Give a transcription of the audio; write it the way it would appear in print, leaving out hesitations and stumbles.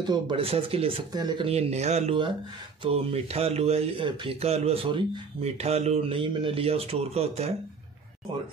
तो बड़े साइज़ के ले सकते हैं, लेकिन ये नया आलू है तो मीठा आलू है, फीका आलू है, सॉरी मीठा आलू नहीं मैंने लिया, स्टोर का होता है। और।